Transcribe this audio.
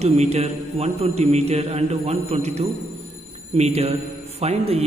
Meter, 120 meter and 122 meter. Find the